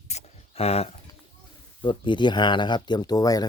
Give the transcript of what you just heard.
5 รถปีที่ 5 นะครับ เตรียมตัวไว้แล้ว